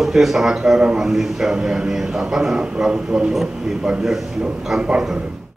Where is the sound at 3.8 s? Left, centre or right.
Centre.